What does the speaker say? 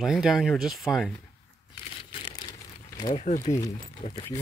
Laying down here just fine. Let her be. Like if you